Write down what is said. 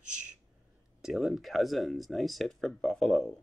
Dylan Cozens. Nice hit for Buffalo.